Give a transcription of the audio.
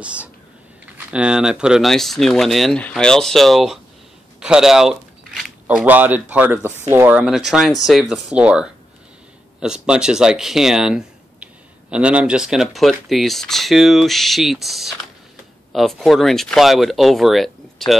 And I put a nice new one in. I also cut out a rotted part of the floor. I'm going to try and save the floor as much as I can. And then I'm just going to put these two sheets of 1/4 inch plywood over it to